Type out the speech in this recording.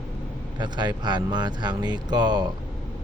ถ้าใครผ่านมาทางนี้ก็